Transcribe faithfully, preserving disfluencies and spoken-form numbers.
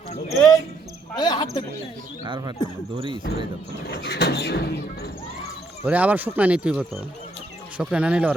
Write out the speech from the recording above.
আর পারতাম না, দড়ি ছড়াই যেত না। ওরে আবার শুকনা নিতে হইব তো, শুকনা না নিলে।